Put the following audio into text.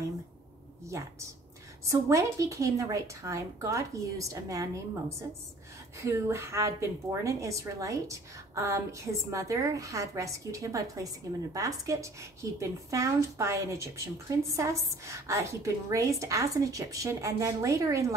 Yet. So when it became the right time, God used a man named Moses, who had been born an Israelite. His mother had rescued him by placing him in a basket. He'd been found by an Egyptian princess. He'd been raised as an Egyptian, and then later in